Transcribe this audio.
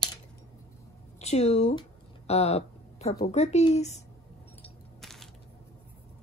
Two purple grippies.